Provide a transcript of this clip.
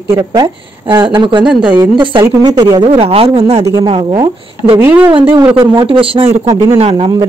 வைக்கிறப்ப நமக்கு வந்து அந்த எந்த சலிப்புமே தெரியாது, ஒரு ஆர்வம் தான் அதிகமாகும். இந்த வீடியோ வந்து உங்களுக்கு ஒரு மோட்டிவேஷனாக இருக்கும் அப்படின்னு நான் நம்புறேன்.